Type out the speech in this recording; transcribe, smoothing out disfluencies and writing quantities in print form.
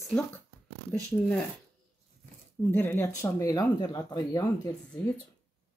تسلق باش ندير عليها التشرميله وندير العطريه وندير الزيت.